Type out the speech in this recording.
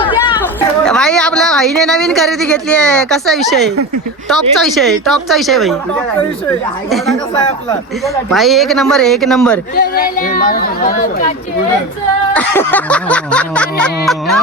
भाई, आपल्या भाईने नवीन खरेदी घेतली आहे. कसा विषय? टॉपचा विषय, टॉपचा विषय भाई. भाई, एक नंबर, एक नंबर.